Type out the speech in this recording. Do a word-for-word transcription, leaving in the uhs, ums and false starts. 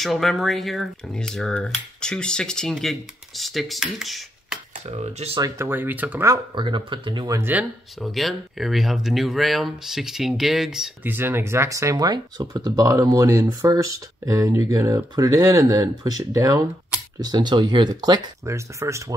Memory here, and these are two sixteen gig sticks each. So just like the way we took them out, we're gonna put the new ones in. So again, here we have the new RAM, sixteen gigs. These in the exact same way. So put the bottom one in first, and you're gonna put it in and then push it down just until you hear the click. There's the first one.